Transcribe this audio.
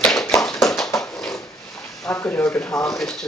I've got Organ Harvest.